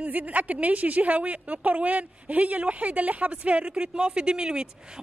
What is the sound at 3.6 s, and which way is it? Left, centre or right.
Speech, right.